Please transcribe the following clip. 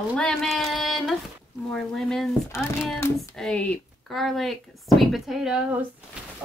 Lemon, more lemons, onions, a garlic, sweet potatoes.